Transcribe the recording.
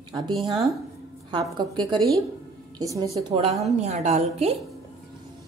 अभी यहाँ half cup के करीब इसमें से थोड़ा हम यहाँ डाल के।